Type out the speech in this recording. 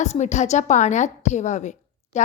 मिठाच्या पाण्यात ठेवावे.